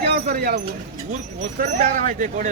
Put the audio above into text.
వస్తారు ఇలా ఊరికి వస్తారు బేరం అయితే.